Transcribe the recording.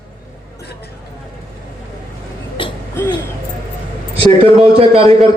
शेखरभाऊच्या कार्यकर्ते.